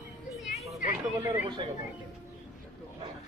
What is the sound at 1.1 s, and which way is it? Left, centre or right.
Speech, centre.